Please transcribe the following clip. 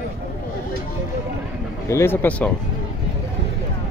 Beleza, pessoal?